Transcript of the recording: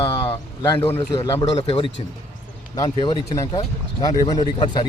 Land owners లంబడోల favour ఇచ్చింది. దాని favour ఇచ్చినాక దాని రెవెన్యూ రికార్డ్ సరి.